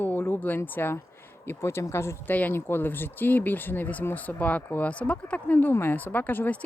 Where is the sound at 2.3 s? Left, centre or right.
Left.